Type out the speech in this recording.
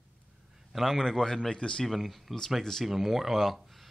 And I'm going to go ahead and make this even, let's make this even more, well,